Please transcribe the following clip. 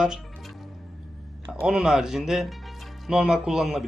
Onun haricinde normal kullanılabilir.